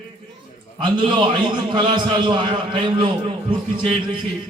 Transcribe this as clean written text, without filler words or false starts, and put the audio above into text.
అందులో 5 కళాశాలలు ఆ టైంలో పూర్తి చేసి.